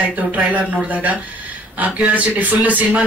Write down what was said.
ಆಯ್ತು ಟ್ರೈಲರ್ ನೋಡಿದಾಗ. Curiosity full cinema.